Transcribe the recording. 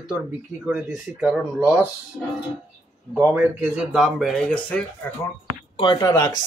তোর বিক্রি করে দিছি, কারণ লস, গমের কেজির দাম বেড়ে গেছে। এখন কয়টা রাখছি।